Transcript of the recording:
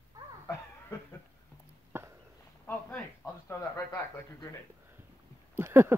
Oh, thanks. I'll just throw that right back like a grenade.